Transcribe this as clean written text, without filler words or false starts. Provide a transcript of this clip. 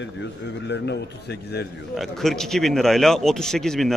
Diyoruz. Öbürlerine 38'er diyoruz. 42 bin lirayla 38 bin lira.